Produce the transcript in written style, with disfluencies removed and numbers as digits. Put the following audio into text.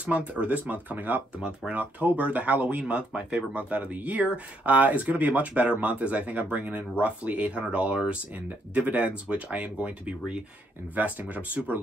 Month, or this month coming up, the month we're in October, the Halloween month, my favorite month out of the year, is going to be a much better month, as I think I'm bringing in roughly $800 in dividends, which I am going to be reinvesting, which I'm super